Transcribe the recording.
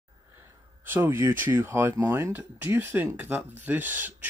So YouTube Hive Mind, do you think that this